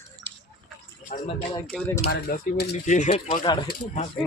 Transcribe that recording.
હનુમાન દાદા કેવું છે કે મારે ડોક્યુમેન્ટ ની પકડે.